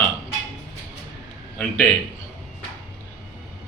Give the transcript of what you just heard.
అంటే.